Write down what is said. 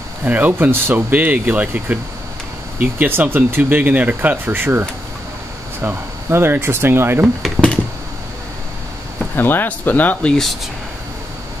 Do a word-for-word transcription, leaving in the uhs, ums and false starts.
And it opens so big, like it could, you could get something too big in there to cut for sure. So another interesting item. And last but not least,